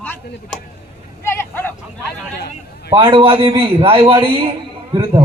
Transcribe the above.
पांडवादेवी रायवाडी विरुद्ध.